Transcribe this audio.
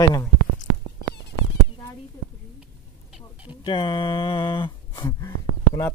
Ini. Kuna.